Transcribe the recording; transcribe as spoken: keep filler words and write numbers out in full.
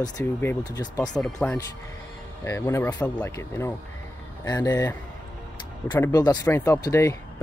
To be able to just bust out a planche uh, whenever I felt like it, you know. And uh, we're trying to build that strength up today.